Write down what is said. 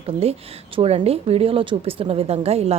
ఉంటుంది. చూడండి, వీడియోలో చూపిస్తున్న విధంగా ఇలా.